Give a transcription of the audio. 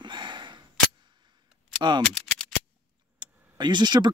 I used a stripper.